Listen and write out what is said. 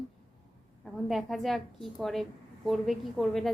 এখন দেখা যাক কি করে, করবে কি করবে না।